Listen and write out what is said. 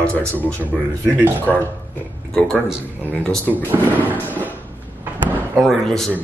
Contact solution, but if you need to cry, go crazy. I mean, go stupid. All right, listen.